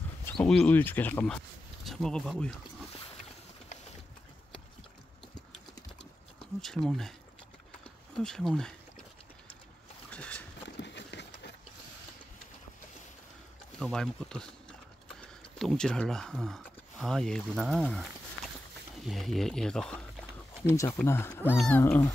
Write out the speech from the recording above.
잠깐 우유 줄게. 잠깐만. 자, 먹어봐 우유. 잘 먹네. 잘 먹네. 그래. 너 많이 먹고 또 똥질 할라. 아, 얘구나. 얘가 홍자구나.